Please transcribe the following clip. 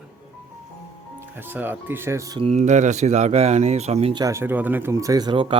असं अतिशय सुंदर अशी जागा आहे आणि स्वामींच्या आशीर्वादाने तुमचंही सर्व काम.